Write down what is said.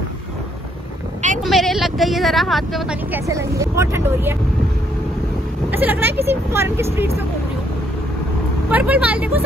And मेरे लग गई है जरा हाथ पे, पता नहीं कैसे लगी है। बहुत ठंड हो रही है, ऐसे लग रहा है किसी फॉरेन की स्ट्रीट में घूम रही हूँ। पर्पल बाल देखो।